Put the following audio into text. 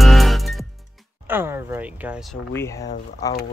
Alright guys, so we have our